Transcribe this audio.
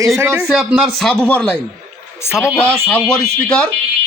এইটা হচ্ছে আপনার subwoofer line, subwoofer speaker.